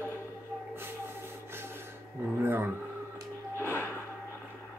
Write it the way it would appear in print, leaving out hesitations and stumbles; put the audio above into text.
Merde.